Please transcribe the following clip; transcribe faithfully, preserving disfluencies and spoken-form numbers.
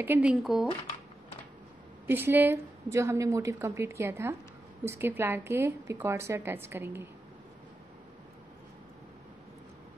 Second ring को पिछले जो हमने मोटिव कंप्लीट किया था उसके फ्लावर के पिकॉट से अटैच करेंगे।